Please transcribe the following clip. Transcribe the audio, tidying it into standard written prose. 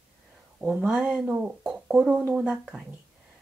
お前の心の中に。